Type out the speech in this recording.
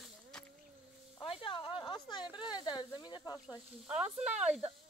آیدا، آسنا، برو در زمین پاک. آسنا آیدا.